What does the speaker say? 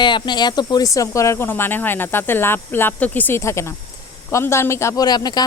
আপনি এত পরিশ্রম করার কোনো মানে হয় না, তাতে লাভ তো কিছুই থাকে না। কম দামি কাপড়ে আপনি।